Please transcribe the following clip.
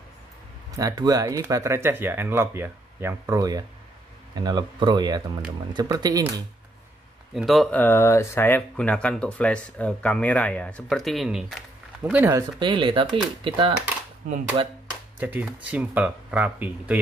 Nah, dua ini baterai cas ya, Eneloop ya, yang Pro ya, Eneloop Pro ya teman-teman. Seperti ini. Untuk saya gunakan untuk flash kamera ya, seperti ini. Mungkin hal sepele tapi kita membuat jadi simple, rapi gitu ya.